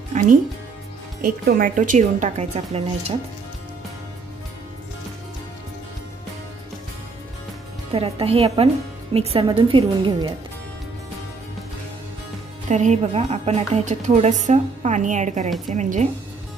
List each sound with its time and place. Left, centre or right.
0.1 s a woman's voice: right
7.9 s a woman's voice: centre
12.6 s a woman's voice: right